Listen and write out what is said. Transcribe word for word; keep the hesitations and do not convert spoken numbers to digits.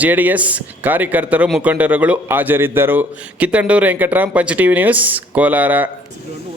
JDS ಕಾರ್ಯಕರ್ತರು, ಮುಖಂಡರುಗಳು ಹಾಜರಿದ್ದರು. Kittandur Venkatram, punch TV news, Kolar.